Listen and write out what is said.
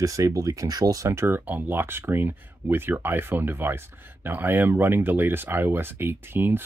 Disable the control center on lock screen with your iPhone device. Now I am running the latest iOS 18,